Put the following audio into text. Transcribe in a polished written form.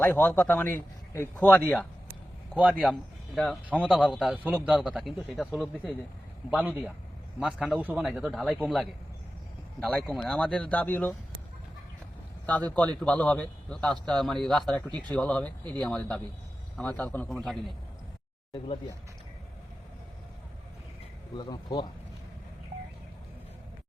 ঢালাই হওয়ার কথা মানে এই খোয়া দিয়া এটা সমতল হওয়ার কথা, সোলক দেওয়ার কথা, কিন্তু সেটা সোলক দিছে এই যে বালু দিয়া মাঝখানটা উঁচু বানাই যাতে ঢালাই কম লাগে, ঢালাই কম লাগে। আমাদের দাবি হলো কাজের কোয়ালিটি একটু ভালো হবে, কাজটা মানে রাস্তাটা একটু টিকসই ভালো হবে, এটাই আমাদের দাবি। আমার তার কোনো কোনো দাবি নেই। এগুলো দিয়া এগুলো কোনো খোয়া।